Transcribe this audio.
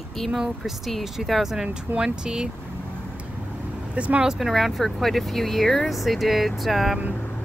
Emo Prestige 2020. This model's been around for quite a few years. They did